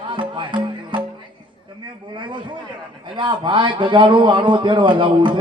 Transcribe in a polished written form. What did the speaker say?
તમે બોલાવ્યો શું લેવા? અલ્યા ભાઈ, ગગાડું આણો તેડવા જવું છે.